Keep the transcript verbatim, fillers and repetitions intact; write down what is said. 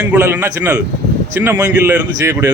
குழல்னா சின்னது, சின்ன மூங்கில்ல இருந்து செய்யக்கூடியது.